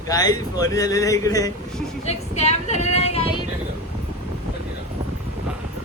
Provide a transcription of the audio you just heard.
काही फनी झालेलं आहे इकडे. एक स्कॅम झालेला आहे गाईज.